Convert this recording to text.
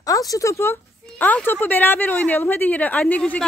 Al şu topu. Al topu, beraber oynayalım. Hadi Hira, anne gücü.